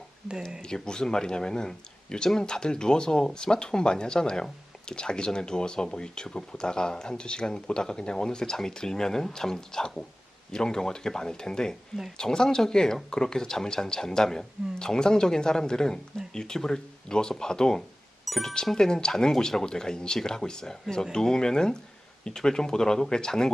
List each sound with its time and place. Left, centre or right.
0.6 s speech: centre
18.3 s speech: centre